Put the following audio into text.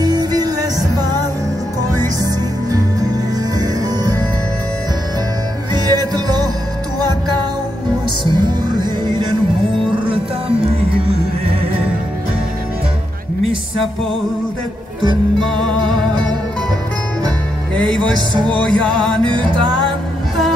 Siivilles valkoisille. Viet lohtua kauas murheiden murtamille. Missä poltettu maa ei voi suojaa nyt antaa.